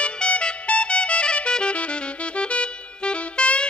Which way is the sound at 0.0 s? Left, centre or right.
Left.